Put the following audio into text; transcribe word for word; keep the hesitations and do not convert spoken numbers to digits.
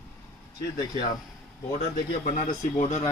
चीज़ देखिए आप, बॉर्डर देखिए, बनारसी बॉर्डर।